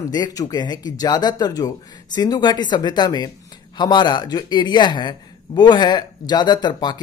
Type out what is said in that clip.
हम देख चुके हैं कि ज्यादातर जो सिंधु घाटी सभ्यता में हमारा जो एरिया है वो है ज्यादातर।